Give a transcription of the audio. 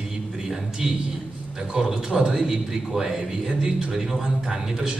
Libri antichi, d'accordo? Ho trovato dei libri coevi e addirittura di 90 anni precedenti.